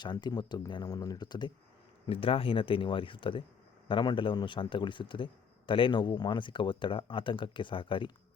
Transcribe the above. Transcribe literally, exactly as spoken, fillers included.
ಶಾಂತಿ ಮತ್ತು ಜ್ಞಾನವನ್ನು ನೀಡುತ್ತದೆ. ನಿದ್ರಾಹೀನತೆ ನಿವಾರಿಸುತ್ತದೆ. ನರಮಂಡಲವನ್ನು ಶಾಂತಗೊಳಿಸುತ್ತದೆ. ತಲೆನೋವು, ಮಾನಸಿಕ ಒತ್ತಡ, ಆತಂಕಕ್ಕೆ ಸಹಕಾರಿ.